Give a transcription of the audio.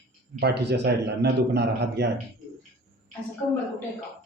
पाठीच्या साईडला न दुखणारा हात घ्या आधी. असं कंबर कुठे का?